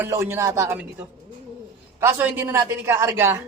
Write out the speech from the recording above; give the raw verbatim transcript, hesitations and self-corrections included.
La Union na ata kami dito. Kaso hindi na natin ikakarga.